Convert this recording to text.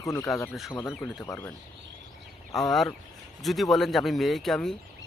কোনো কাজ আপনি সমাধান করে নিতে পারবেন। আর যদি বলেন যে আমি মেয়েকে আমি